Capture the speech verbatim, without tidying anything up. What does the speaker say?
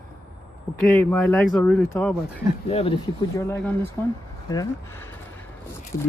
Okay, my legs are really tall, but Yeah, but if you put your leg on this one, yeah. you should be.